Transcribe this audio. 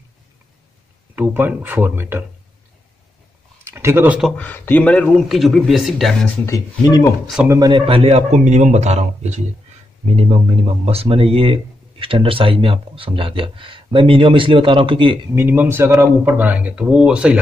2.4 metre. ठीक है दोस्तों, तो ये मैंने रूम की जो भी बेसिक डायमेंशन थी मिनिमम, सब में मैंने पहले आपको मिनिमम बता रहा हूँ, ये चीज़ें मिनिमम मिनिमम, बस मैंने ये स्टैंडर्ड साइज में आपको समझा दिया। मैं मिनिमम इसलिए बता रहा हूँ क्योंकि मिनिमम से अगर आप ऊपर बनाएंगे तो वो सही लगेगा।